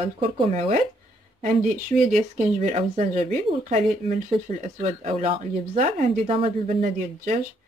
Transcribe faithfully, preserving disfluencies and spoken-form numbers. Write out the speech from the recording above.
الكركم عواد، عندي شوية ديال السكينجبير أو الزنجبيل، والقليل من الفلفل الأسود أو لا الابزار، عندي ضامه البنه ديال الدجاج.